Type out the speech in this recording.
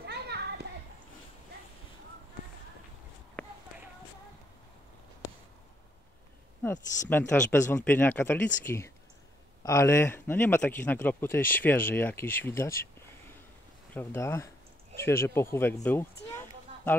No, cmentarz bez wątpienia katolicki, ale no nie ma takich nagrobków, to jest świeży jakiś, widać, prawda? Świeży pochówek był.